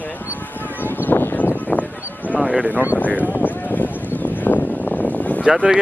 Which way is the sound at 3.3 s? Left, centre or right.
Left.